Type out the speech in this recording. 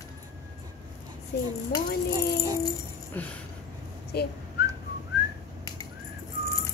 Say morning. Say.